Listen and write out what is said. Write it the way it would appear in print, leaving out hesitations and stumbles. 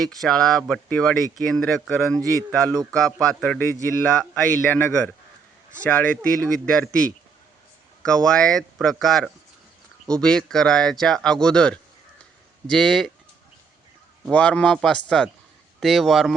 शाळा भट्टीवाडी, केंद्र करंजी, तालुका पाथर्डी, जिल्हा अहिल्यानगर. शाळेतील विद्यार्थी कवायत प्रकार उभे करायच्या अगोदर जे वॉर्मअप असतात ते वॉर्म.